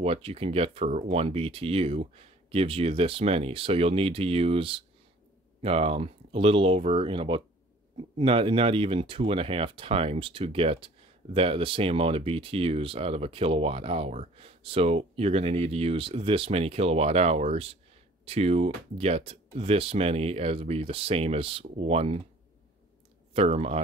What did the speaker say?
What you can get for 1 BTU gives you this many. So you'll need to use a little over, about not even 2.5 times to get the same amount of BTUs out of a kilowatt hour. So you're going to need to use this many kilowatt hours to get this many as be the same as one therm.